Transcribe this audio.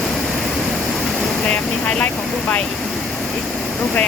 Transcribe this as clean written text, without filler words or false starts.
โรงแรมนี่ไฮไลท์ของดูไบอีกโรงแรม